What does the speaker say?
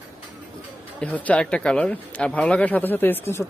এ হচ্ছে আরেকটা কালার। আর ভালো লাগার সাথে সাথে স্ক্রিনশট।